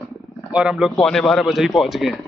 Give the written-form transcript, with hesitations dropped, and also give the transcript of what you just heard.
और हम लोग 11:45 बजे ही पहुंच गए हैं।